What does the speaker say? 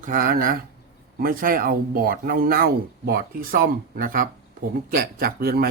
ค้านะ ไม่ใช่เอาบอร์ดเน่าๆ บอร์ดที่ซ่อมนะครับ ผมแกะจากเรือนไม้